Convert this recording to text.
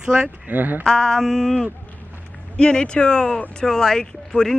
You need to like put in.